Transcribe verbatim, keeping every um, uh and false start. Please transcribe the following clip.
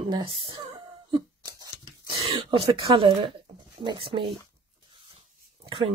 Of the colour that makes me cringe.